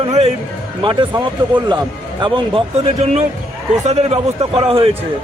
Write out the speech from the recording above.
হয়ে এই মাঠে সমাপ্ত করলাম এবং ভক্তদের জন্য প্রসাদের ব্যবস্থা করা হয়েছে।